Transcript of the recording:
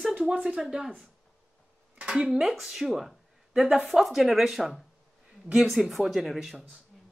Listen to what Satan does. He makes sure that the fourth generation gives him four generations.